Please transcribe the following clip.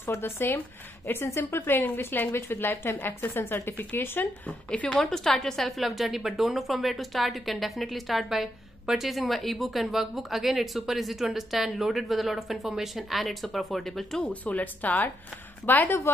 For the same. It's in simple plain English language with lifetime access and certification. If you want to start your self-love journey but don't know from where to start, you can definitely start by purchasing my ebook and workbook. Again, it's super easy to understand, loaded with a lot of information, and it's super affordable too. So let's start. By the